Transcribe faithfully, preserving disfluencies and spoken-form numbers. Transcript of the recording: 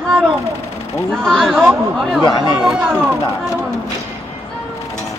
하롱. 어, 우리 안 해. 끝나.